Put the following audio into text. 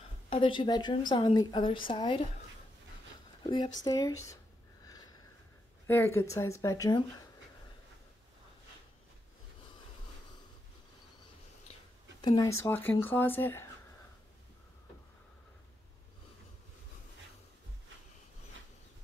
Other two bedrooms are on the other side of the upstairs. Very good sized bedroom. The nice walk-in closet.